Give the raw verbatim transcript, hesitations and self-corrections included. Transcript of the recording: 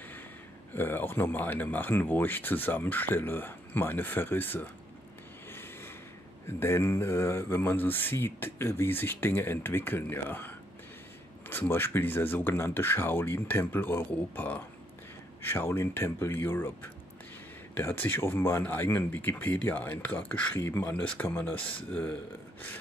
Äh, auch nochmal eine machen, wo ich zusammenstelle meine Verrisse. Denn äh, wenn man so sieht, wie sich Dinge entwickeln, ja, zum Beispiel dieser sogenannte Shaolin-Tempel Europa, Shaolin Temple Europe, der hat sich offenbar einen eigenen Wikipedia-Eintrag geschrieben, anders kann man das äh,